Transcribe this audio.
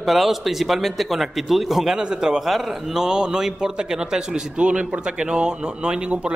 Preparados principalmente con actitud y con ganas de trabajar, no importa que no te solicitud, no importa que no hay ningún problema.